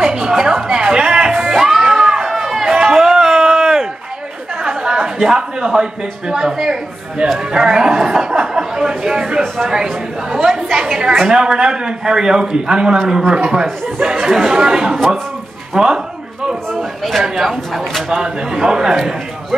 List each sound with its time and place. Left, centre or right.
0.0 s a sound: centre
1.5 s crowd: centre
2.7 s a sound: centre
4.6 s chatter: right
5.2 s a man's voice: centre
14.1 s a man's voice: centre
16.7 s a man's voice: centre
17.4 s a man's voice: centre
18.1 s a man's voice: centre